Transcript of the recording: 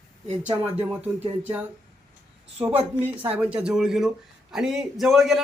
यांच्या माध्यमातून त्यांच्या सोबत मी साहेबांच्या जवळ गेलो आणि जवळ गेल्या.